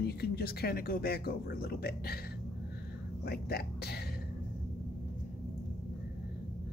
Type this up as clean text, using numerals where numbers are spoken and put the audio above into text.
You can just kind of go back over a little bit like that.